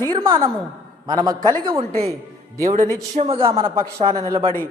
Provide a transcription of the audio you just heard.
తీర్మానము మనము కలిగి ఉంటే దేవుడు నిశ్చయముగా మన పక్షాన నిలబడి.